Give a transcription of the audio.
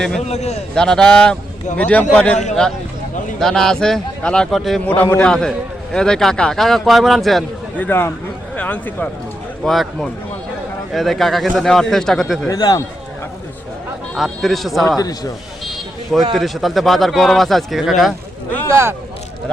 দানাটা medium কোয়ালিটির দানা আছে, কালার কোয়ালিটি মোটামুটি আছে। এই যে কাকা, কাকা কয় মন আনছেন? কি দাম? কয়েক মন। এই যে কাকা কিন্তু নেওয়ার চেষ্টা করতেছে। কি দাম? 3800 চাওয়া। 3500। 3500। তাহলে তো বাজার গরম আছে আজকে কাকা।